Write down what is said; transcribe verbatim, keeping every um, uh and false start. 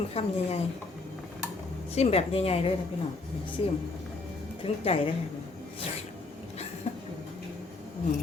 คำใหญ่ๆซิมแบบใหญ่ๆเลยนะพี่น้องซิม ถึงใจเลยค่ะ อืม